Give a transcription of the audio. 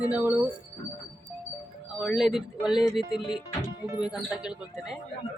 ದಿನಗಳು ಒಳ್ಳೆ ರೀತಿಯಲ್ಲಿ ಹೋಗಬೇಕಂತ ಕೇಳ್ಕೊಳ್ತೇನೆ.